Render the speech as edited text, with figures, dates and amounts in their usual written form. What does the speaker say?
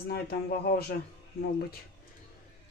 Знаю, там вага вже, мабуть,